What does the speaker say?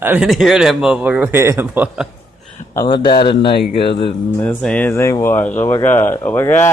I didn't hear that motherfucker hand, boy. I'm gonna die tonight because his hands ain't washed. Oh my god. Oh my god.